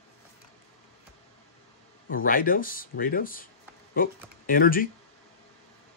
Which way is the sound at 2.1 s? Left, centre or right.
Centre.